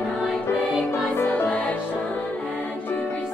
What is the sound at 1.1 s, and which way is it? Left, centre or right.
Music, left.